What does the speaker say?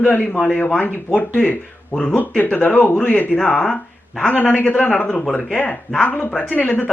கருங்காலி மாலையை வாங்கி போட்டு ஒரு 108 தடவை உரு ஏத்தினா நாங்க நினைக்கிறதுலாம் நடந்துரும் போல இருக்கே. நாங்களும் பிரச்சனையிலேருந்து.